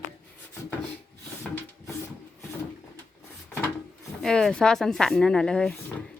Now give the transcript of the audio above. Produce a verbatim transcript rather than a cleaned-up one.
เออซอสันๆนั่นน่ะเลย